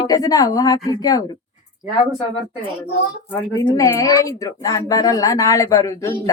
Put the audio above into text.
ಇಟ್ಟದ್ದು ನಾವು, ಹಾಕ್ಲಿಕ್ಕೆ ಅವರು. ಯಾವ ಸಹ ಬರ್ತೇವೆ ನಾವು. ಅವ್ರಿಗೆ. ನಿನ್ನೆ ಹೇಳಿದ್ರು, ನಾನ್ ಬರಲ್ಲ, ನಾಳೆ ಬರುದು ಅಂತ.